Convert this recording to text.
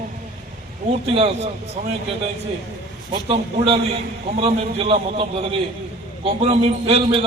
పూర్తిగా సమయం కేటాయించి మొత్తం గూడాలి కొమరంభీం జిల్లా మొత్తం కదిలి కొమరంభీం పేరు మీద.